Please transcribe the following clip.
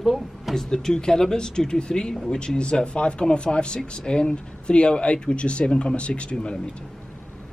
Is the two calibers, 223, which is 5.56, and 308, which is 7.62 millimeter.